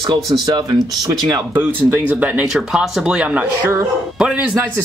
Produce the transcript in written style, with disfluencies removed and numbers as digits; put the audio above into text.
sculpts and stuff and switching out boots and things of that nature, possibly. I'm not sure. But it is nice to